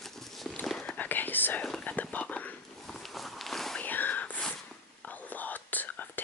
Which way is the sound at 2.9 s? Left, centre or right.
Centre.